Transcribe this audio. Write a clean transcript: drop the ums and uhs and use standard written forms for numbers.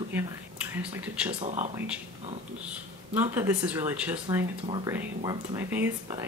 Who am I? I just like to chisel out my cheekbones. Not that this is really chiseling, it's more bringing warmth to my face, but I